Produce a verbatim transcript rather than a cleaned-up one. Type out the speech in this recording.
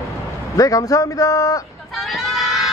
네, 감사합니다. 감사합니다.